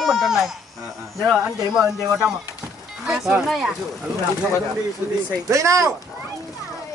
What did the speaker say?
Mình trên này. Dạ rồi, anh chị mời anh chị vào trong ạ. À, xuống đây à? Đi nào.